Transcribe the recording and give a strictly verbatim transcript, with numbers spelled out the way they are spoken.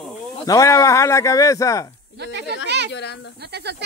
No voy a bajar la cabeza. No te soltes. Llorando. No te soltes.